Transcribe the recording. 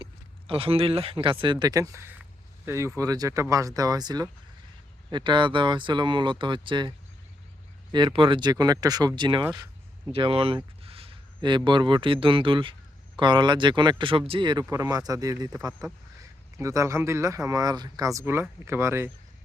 আলহামদুলিল্লাহ গাছে দেখেন এই উপরে যেটা বাঁশ দেওয়া হয়েছিল, এটা দেওয়া হয়েছিল মূলত হচ্ছে এরপরে যে কোনো একটা সবজি নেওয়ার, যেমন বরবটি, দুন্দুল, করলা, যে কোনো একটা সবজি এর উপরে মাচা দিয়ে দিতে পারতাম। কিন্তু আলহামদুলিল্লাহ আমার গাছগুলা একেবারে।